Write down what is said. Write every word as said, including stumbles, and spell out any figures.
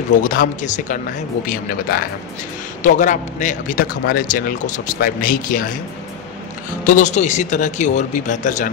रोकथाम कैसे करना है वो भी हमने बताया है। तो अगर आपने अभी तक हमारे चैनल को सब्सक्राइब नहीं किया है तो दोस्तों इसी तरह की और भी बेहतर जानकारी।